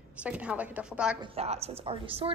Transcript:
So I can have like a duffel bag with that, so it's already sorted.